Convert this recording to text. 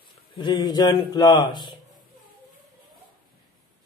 Revision class.